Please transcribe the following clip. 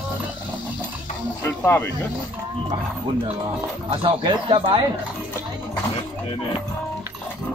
Schön farbig, ne? Ach, wunderbar. Hast du auch Gelb dabei? Nee, nee, nee.